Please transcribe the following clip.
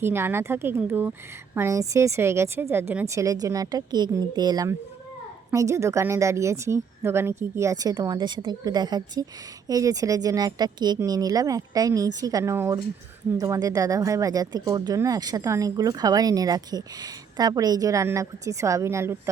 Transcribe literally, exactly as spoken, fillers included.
দিন আনা থাকে, কিন্তু মানে শেষ হয়ে গেছে, যার জন্য ছেলের জন্য একটা কেক নিতে এলাম। এই যে দোকানে দাঁড়িয়েছি, দোকানে কি কি আছে তোমাদের সাথে একটু দেখাচ্ছি। এই যে ছেলের জন্য একটা কেক নিয়ে নিলাম, একটাই নিয়েছি কেন ওর তোমাদের দাদাভাই বাজার থেকে ওর জন্য একসাথে অনেকগুলো খাবার এনে রাখে। তারপরে এই যে রান্না করছি সয়াবিন আলুর।